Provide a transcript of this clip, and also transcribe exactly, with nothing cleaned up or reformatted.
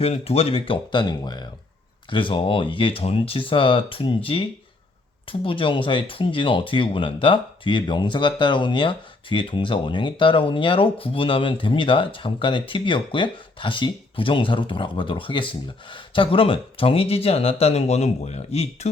표현은 두 가지밖에 없다는 거예요. 그래서 이게 전치사 to인지 to부정사의 to인지는 어떻게 구분한다? 뒤에 명사가 따라오느냐, 뒤에 동사 원형이 따라오느냐로 구분하면 됩니다. 잠깐의 팁이었고요. 다시 부정사로 돌아가 보도록 하겠습니다. 자, 그러면 정해지지 않았다는 거는 뭐예요? 이 to.